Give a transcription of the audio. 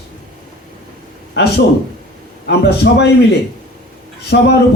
আসুন আমরা সবাই মিলে সবার।